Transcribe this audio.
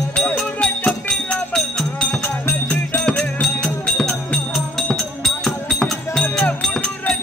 உன்னுறக்கம் இல்லாமல் நான் அலைஞ்சிடவே.